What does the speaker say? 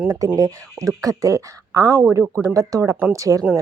മരണത്തിന്റെ ദുഃഖത്തിൽ ആ ഒരു കുടുംബത്തോടൊപ്പം ചേർന്ന്.